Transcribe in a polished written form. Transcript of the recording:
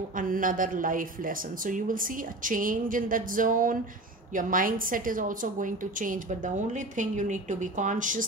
another life lesson. So you will see a change in that zone. Your mindset is also going to change, but the only thing you need to be conscious.